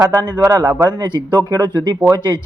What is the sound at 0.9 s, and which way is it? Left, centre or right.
Speech, right.